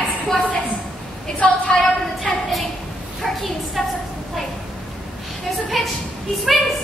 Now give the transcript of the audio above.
Watch this. It's all tied up in the 10th inning. Tarquin steps up to the plate. There's a pitch. He swings.